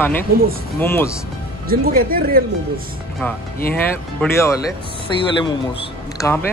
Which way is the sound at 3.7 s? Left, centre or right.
Centre.